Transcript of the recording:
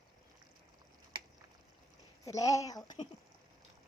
เสร็จแล้ว